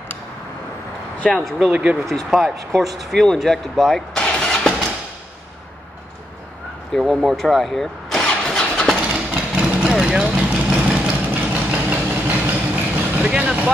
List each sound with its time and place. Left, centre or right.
1.3 s speech: centre
1.7 s speech: centre
2.0 s speech: centre
6.9 s vehicle: centre
8.9 s vehicle: centre